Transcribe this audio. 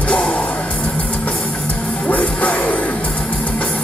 War. We pray.